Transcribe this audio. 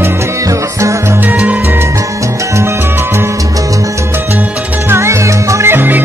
Mentirosa. Ay, pobre mi.